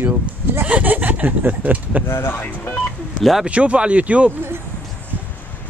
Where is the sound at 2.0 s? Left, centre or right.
Left.